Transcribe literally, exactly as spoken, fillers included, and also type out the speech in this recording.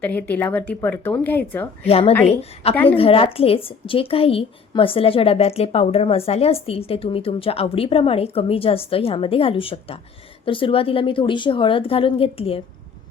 तर हे तेलावरती परतवून घ्यायचं. यामध्ये आपले घरातलेच जे काही मसाल्याच्या डब्यातले पावडर मसाले असतील ते तुम्ही तुमच्या आवडीप्रमाणे कमी जास्त ह्यामध्ये घालू शकता. तर सुरुवातीला मी थोडीशी हळद घालून घेतली आहे.